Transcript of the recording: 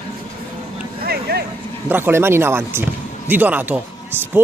Andrà con le mani in avanti. Di Donato.